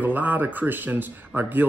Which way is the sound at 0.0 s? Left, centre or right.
Right.